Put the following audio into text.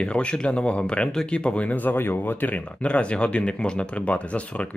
Гроші для нового бренду, який повинен завойовувати ринок. Наразі годинник можна придбати за 48